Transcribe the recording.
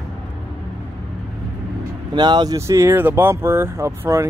Now, as you see here, the bumper up front